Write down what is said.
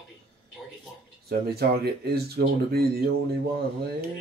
So my target is going to be the only one left.